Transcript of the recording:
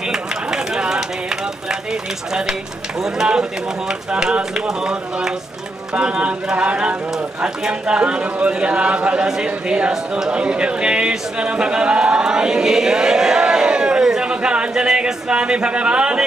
अस्यामेव प्रतितिष्ठति। पूर्णाहुति मुहूर्तः सुमुहूर्तोऽस्तु। ग्रहाणाम् अत्यन्त आनुकूल्यता फलसिद्धिरस्तु। यज्ञेश्वर भगवान्, పంచముఖ ఆంజనేయ స్వామి భగవాన్.